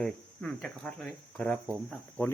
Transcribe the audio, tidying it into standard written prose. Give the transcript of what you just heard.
จักรพรรดิเลย ครับผม ครับ คน